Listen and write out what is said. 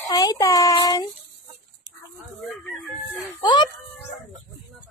Hi, Tan! Oop!